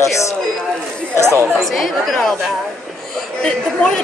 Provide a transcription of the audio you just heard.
Yes. That's all. See, look at all that. The more the